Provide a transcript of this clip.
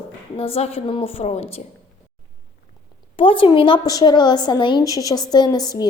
На Західному фронті. Потім війна поширилася на інші частини світу.